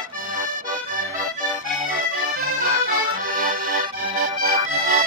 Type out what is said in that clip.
(no speech)